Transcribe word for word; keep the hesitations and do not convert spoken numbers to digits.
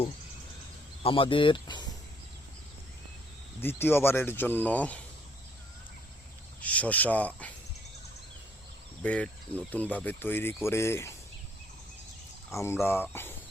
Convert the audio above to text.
আমাদের দ্বিতীয়বারের জন্য শশা বেড নতুনভাবে তৈরি করে আমরা।